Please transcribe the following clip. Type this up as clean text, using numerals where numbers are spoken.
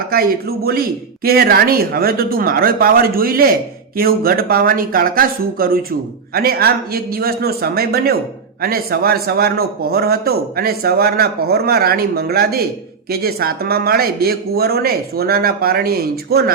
કાળકા એટલું બોલી કે હે રાણી, હવે તો તું મારોય પાવર જોઈ લે કે હું ગઢ પાવાની કાળકા શું કરું છું. અને આમ એક દિવસનો સમય બન્યો અને સવાર સવારનો પહોર હતો અને સવારના પહોરમાં રાણી મંગળાદે કે જે સાતમા માળે બે કુંવરોને સોનાના પારણીએ હિંચકો.